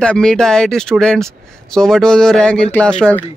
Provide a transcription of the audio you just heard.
Meet IIT students. So what was your rank in class 12?